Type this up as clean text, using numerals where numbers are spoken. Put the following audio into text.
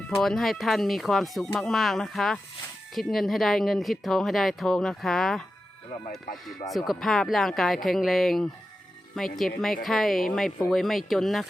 พรให้ท่านมีความสุขมากๆนะคะ คิดเงินให้ได้เงินคิดทองให้ได้ทองนะคะ สุขภาพร่างกายแข็งแรง ไม่เจ็บไม่ไข้ไม่ป่วยไม่จนนะคะ